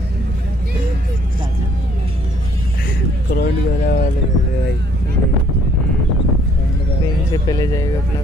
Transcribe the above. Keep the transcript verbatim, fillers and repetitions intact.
Front वाले भाई। Train से पहले जाएगा अपना।